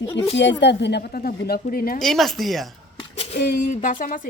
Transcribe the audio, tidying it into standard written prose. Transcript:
পেঁয়াজ দা ধনিয়া পাতা দা বুনা করি না। এই মাছ দিয়া? এই বাসা মাছ।